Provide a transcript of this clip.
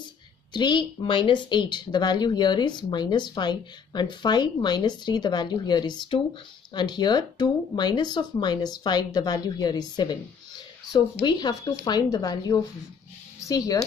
3 minus 8, the value here is minus 5, and 5 minus 3, the value here is 2, and here 2 minus of minus 5, the value here is 7. So we have to find the value of, see here.